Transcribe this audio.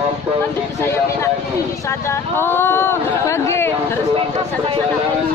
Bagi saya minak diri sada. Oh, bage.